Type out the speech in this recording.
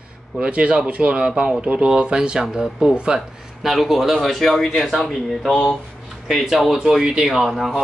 我的介绍不错呢，帮我多多分享的部分。那如果任何需要预定的商品，也都可以叫我做预定哦。然后。